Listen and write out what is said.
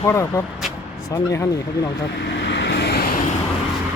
พอแล้วครับ สามีฮันนี่ครับพี่น้องครับ